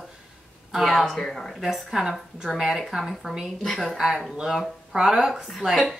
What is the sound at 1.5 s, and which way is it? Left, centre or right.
A woman's voice, centre.